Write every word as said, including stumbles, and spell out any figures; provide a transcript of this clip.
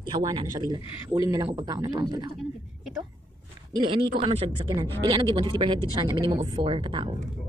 Ihawan na siya grill. Uling na lang og pagkaon na to ang tanaw. Ito? Dili ani ko kaman siya sakyanan. Dili ano gid one fifty per head gid siya niya, minimum of four katao.